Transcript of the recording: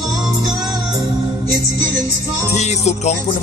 ที่สุดของคุณ